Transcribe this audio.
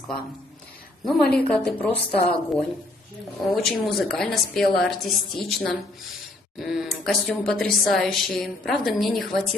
Москва. Ну, Малика, ты просто огонь. Очень музыкально спела, артистично. Костюм потрясающий. Правда, мне не хватило.